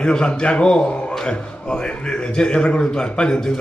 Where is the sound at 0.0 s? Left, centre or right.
Centre.